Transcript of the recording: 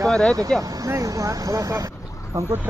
रहे थे क्या? नहीं, वहाँ थोड़ा सा हमको।